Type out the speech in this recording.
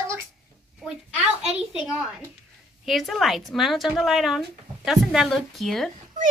It looks without anything on. Here's the lights. Mano, turn the light on. Doesn't that look cute?